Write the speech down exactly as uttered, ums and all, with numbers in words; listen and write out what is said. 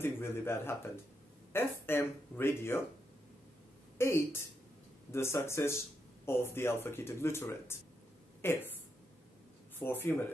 Really bad happened. F M radio ate the success of the alpha ketoglutarate. F for fumarate.